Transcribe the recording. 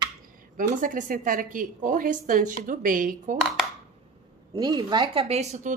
Vamos acrescentar aqui o restante do bacon. Nem vai caber isso tudo.